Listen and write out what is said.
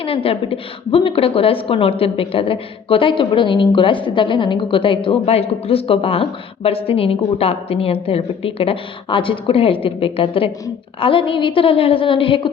ಅಂತ ಹೇಳ್ಬಿಟ್ಟು ಭೂಮಿ ಕೂಡ ಗುರಾಯಿಸ್ಕೊಂಡು ನೋಡ್ತಿರ್ಬೇಕಾದ್ರೆ, ಗೊತ್ತಾಯಿತು ಬಿಡು, ನೀನು ಹಿಂಗೆ ಗುರಾಯಿಸ್ತಿದ್ದಾಗಲೇ ನನಗೂ ಗೊತ್ತಾಯಿತು, ಬಾ ಇಲ್ಲಿ ಕುಕ್ಕರಿಸ್ಕೊ ಬಾ, ಬಡಿಸ್ತೀನಿ, ನಿನಗೂ ಊಟ ಹಾಕ್ತೀನಿ ಅಂತ ಹೇಳ್ಬಿಟ್ಟು ಈ ಕಡೆ ಅಜಿತ್ ಕೂಡ ಹೇಳ್ತಿರ್ಬೇಕಾದ್ರೆ, ಅಲ್ಲ ನೀವು ಈ ಥರ ಎಲ್ಲ ಹೇಳಿದ್ರೆ ನಾನು ಹೇಗೆ.